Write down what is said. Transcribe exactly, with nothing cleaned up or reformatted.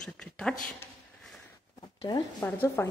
Przeczytać. Naprawdę, bardzo fajnie.